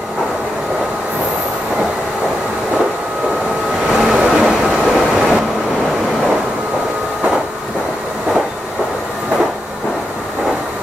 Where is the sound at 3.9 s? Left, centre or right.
Centre.